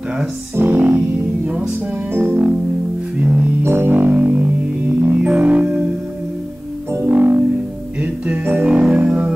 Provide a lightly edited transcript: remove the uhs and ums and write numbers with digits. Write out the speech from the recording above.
Ta science infinie, éternelle.